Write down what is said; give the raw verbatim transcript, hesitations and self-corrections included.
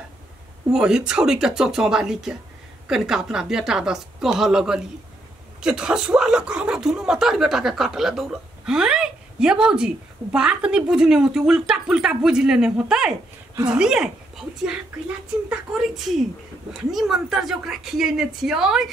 वही छौड़ी के चौचौ वाली के कनिका अपना बेटा दस कह लगलिए कि हसुआ लऽ कऽ हमरा दुनू मतार बेटा के काटल दौड़। हैं ये भौजी बात नहीं बुझने होती, उल्टा पुल्टा बुझ लेने होतै, बुझलियै? भौजी अहाँ कैला चिंता करै छी? ओहनी मंत्र जे ओकरा खियेने छियै।